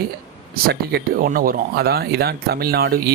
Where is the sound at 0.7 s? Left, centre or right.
Right.